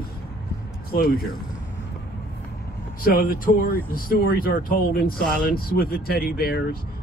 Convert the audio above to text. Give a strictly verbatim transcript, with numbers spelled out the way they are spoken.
Closure. So the, tor- the stories are told in silence with the teddy bears.